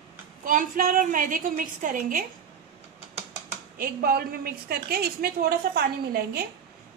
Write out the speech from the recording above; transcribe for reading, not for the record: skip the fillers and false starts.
Cornflour और मैदे को मिक्स करेंगे एक बाउल में मिक्स करके। इसमें थोड़ा सा पानी मिलाएंगे।